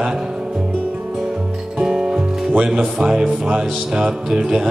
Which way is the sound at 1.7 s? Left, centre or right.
Centre.